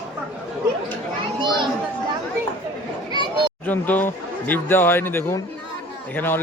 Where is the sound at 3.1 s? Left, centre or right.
Centre.